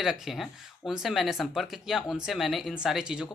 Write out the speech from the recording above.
रखे हैं, उनसे मैंने संपर्क किया, उनसे मैंने इन सारे चीज़ों को।